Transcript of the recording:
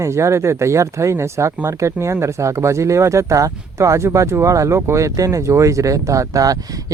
જ્યારે તે તૈયાર થઈને શાક માર્કેટની અંદર શાકભાજી લેવા જતા તો આજુબાજુવાળા લોકો એ તેને જોઈ જ રહેતા હતા.